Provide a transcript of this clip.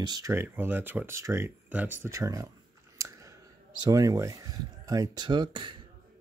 Straight. Well, that's what's straight. That's the turnout. So anyway, I took